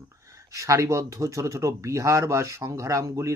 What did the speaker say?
সারিবদ্ধ ছোট ছোট বিহার বা সংঘারামগুলির।